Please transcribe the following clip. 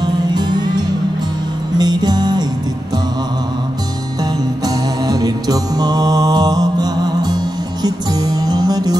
ไม่ได้ติดต่อ ตั้งแต่เรียนจบม.ปลายคิดถึงมาดู